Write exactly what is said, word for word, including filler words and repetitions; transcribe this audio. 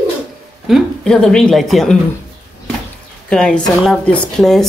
Hmm? You have the ring light here. Mm. Guys, I love this place.